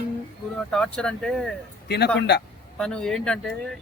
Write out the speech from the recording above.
Torture అంటే తినకుండా. తను ఏంటంటే.